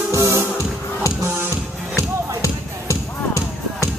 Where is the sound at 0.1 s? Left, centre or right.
Right.